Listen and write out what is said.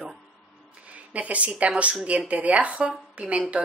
Necesitamos un diente de ajo, pimentón.